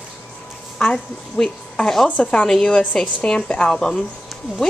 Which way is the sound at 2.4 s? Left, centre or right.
Centre.